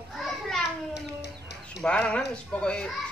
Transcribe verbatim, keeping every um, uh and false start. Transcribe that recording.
Selang ngono. Sembarangan wis pokoke.